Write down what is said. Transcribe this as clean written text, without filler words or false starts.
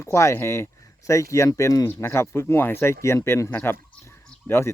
ควายให้ใส่เกียนเป็นนะครับ ฝึกงัวให้ใส่เกียนเป็นนะครับ เดี๋ยวสิ